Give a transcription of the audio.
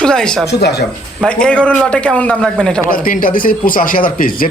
সোজা হিসাব। শুধু হিসাব। ভাই, এই গরুর লটে কেমন দাম রাখবেন এটা বলেন? তিনটা দিছে 85,000 পিস।